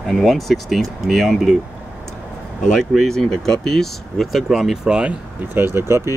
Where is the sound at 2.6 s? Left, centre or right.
Centre.